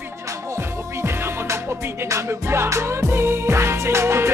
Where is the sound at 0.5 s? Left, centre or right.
Right.